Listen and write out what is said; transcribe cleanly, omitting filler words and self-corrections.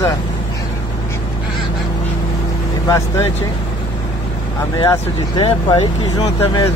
Tem bastante, hein? Ameaça de tempo aí que junta mesmo.